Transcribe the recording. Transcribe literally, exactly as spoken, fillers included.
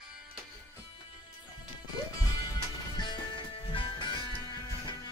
(no speech)